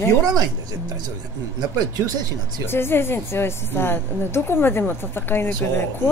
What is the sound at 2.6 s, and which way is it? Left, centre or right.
Speech, left.